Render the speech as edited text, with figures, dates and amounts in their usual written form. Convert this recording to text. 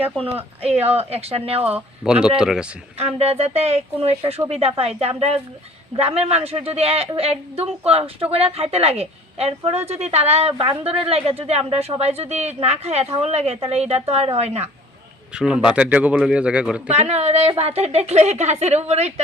কোনো অ্যাকশন নেওয়া। বন দপ্তরের কাছে। আমরা যাতে কোনো একটা সুবিধা পাই, যে আমরা গ্রামের মানুষের যদি একদম কষ্ট করে খাইতে লাগে, এরপরেও যদি তারা বান্দরের লাগে যদি আমরা সবাই যদি না খায় থামন লাগে, তাহলে এটা তো আর হয় না। শুনলাম বাতের ডেগো বলে লিয়ে জায়গা ঘরের থেকে। বানরে ভাতের দেখলে গাছের উপরে।